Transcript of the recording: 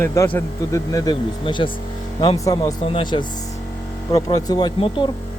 Навіть туди не дивлюсь. Нам саме основне зараз пропрацювати мотор.